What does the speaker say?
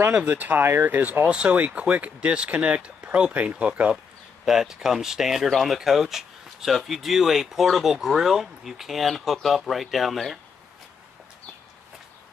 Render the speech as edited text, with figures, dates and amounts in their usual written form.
Front of the tire is also a quick disconnect propane hookup that comes standard on the coach. So if you do a portable grill, you can hook up right down there.